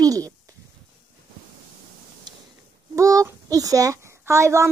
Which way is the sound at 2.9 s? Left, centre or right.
Right.